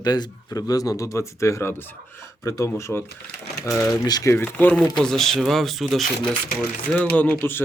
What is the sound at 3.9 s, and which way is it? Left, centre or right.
Speech, left.